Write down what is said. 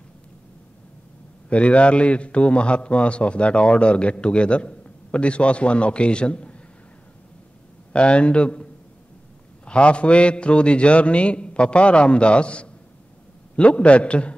Very rarely two Mahatmas of that order get together, but this was one occasion. And halfway through the journey, Papa Ramdas looked at